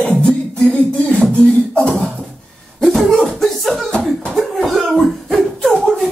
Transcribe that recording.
Tiri, tiri, tiri, apa.